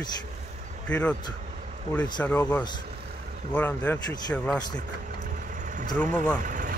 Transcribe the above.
Pirot, ulica Rogoz. Goran Denčić je vlasnik drumova.